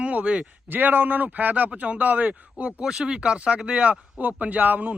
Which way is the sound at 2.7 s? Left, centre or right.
Centre.